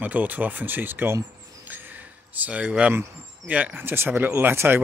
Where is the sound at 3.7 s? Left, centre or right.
Right.